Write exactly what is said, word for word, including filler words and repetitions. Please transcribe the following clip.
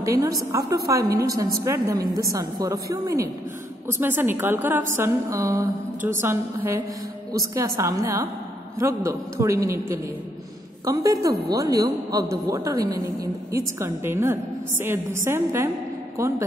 Containers after five minutes and spread them in the sun for a few minute. उसमें से निकाल कर आप सन, जो सन है उसके सामने आप रख दो थोड़ी मिनट के लिए। Compare the volume of the water remaining in each container at the same time. कौन?